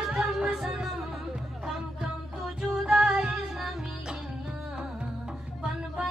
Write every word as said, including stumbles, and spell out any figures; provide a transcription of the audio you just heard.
सनम कम कम तो जुदाई। बन।